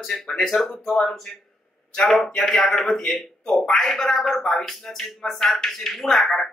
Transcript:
છે, બંને સરખું જ થવાનું છે. ચાલો ત્યાંથી આગળ વધીએ તો પાઈ બરાબર 22 ના છેદમાં 7 થશે, ગુણાકાર.